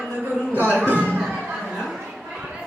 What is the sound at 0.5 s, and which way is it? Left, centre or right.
Music, right.